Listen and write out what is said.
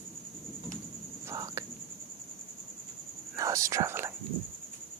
Fuck. Now it's traveling.